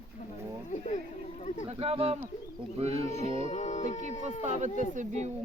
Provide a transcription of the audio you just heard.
О, це такий Така вам оберіжок. Такі поставити собі у.